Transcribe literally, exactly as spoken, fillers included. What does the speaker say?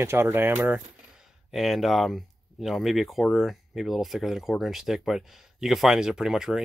Inch outer diameter, and um, you know, maybe a quarter, maybe a little thicker than a quarter inch thick, but you can find these are pretty much.